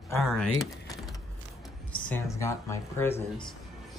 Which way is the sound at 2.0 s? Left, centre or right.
Centre.